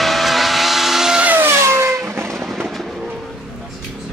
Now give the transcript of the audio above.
(no speech)